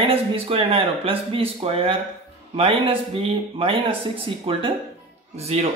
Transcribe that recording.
Minus b square என்ன ஆயிரும்? Plus b square minus b minus 6 equal to 0.